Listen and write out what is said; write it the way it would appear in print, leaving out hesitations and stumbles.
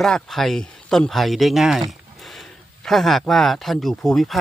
รากไผ่ต้นไผ่ได้ง่าย ถ้าหากว่าท่านอยู่ภูมิภาค